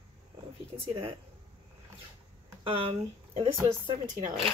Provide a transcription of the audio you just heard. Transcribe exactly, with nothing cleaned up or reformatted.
I don't know if you can see that. Um, and this was seventeen dollars.